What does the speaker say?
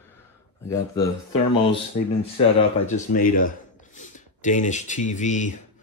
I got the thermos, they've been set up. I just made a Danish TV.